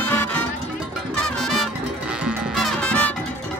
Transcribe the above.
(no speech)